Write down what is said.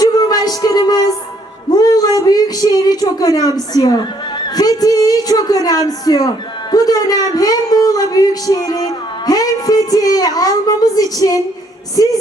Cumhurbaşkanımız Muğla Büyükşehir'i çok önemsiyor. Fethiye'yi çok önemsiyor. Bu dönem hem Muğla Büyükşehir'i hem Fethiye'yi almamız için siz